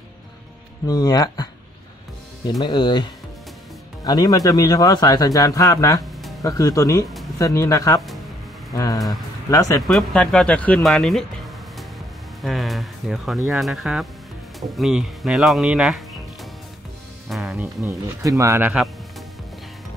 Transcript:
นี่ฮะ เห็นไหมเอ่ย อันนี้มันจะมีเฉพาะสายสัญญาณภาพนะ ก็คือตัวนี้เส้นนี้นะครับ แล้วเสร็จปุ๊บท่านก็จะขึ้นมาในนี้ เดี๋ยวขออนุญาตนะครับ นี่ในร่องนี้นะ นี่ขึ้นมานะครับ